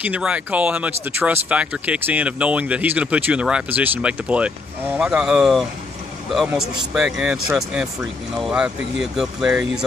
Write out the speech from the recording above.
The right call, how much the trust factor kicks in of knowing that he's going to put you in the right position to make the play? I got the utmost respect and trust in Freak. You know, I think he's a good player. He's